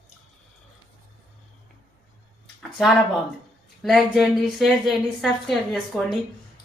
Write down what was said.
చాలా బాగుంది. లైక్ చేయండి, షేర్ చేయండి, సబ్స్క్రైబ్ చేసుకోండి.